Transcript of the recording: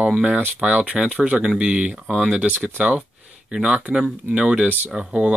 All mass file transfers are going to be on the disk itself. You're not going to notice a whole